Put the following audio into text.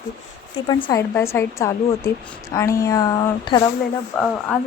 ती पण side by side चालू होती. आणि ठरवलेलं आज.